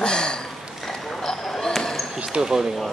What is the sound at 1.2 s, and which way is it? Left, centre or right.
Basketball bounce, left.